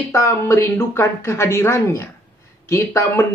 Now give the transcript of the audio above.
Kita merindukan kehadirannya. Kita